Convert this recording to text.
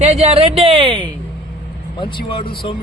తేజ రెడ్డి. మంచివాడు, సౌమ్యుడు.